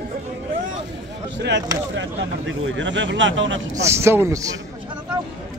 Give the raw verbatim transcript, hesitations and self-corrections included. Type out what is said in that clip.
شري عندنا شري عندنا مرضي الوالدين، أنا باب الله عطاونا ثلاثة عشر. ستة ونص.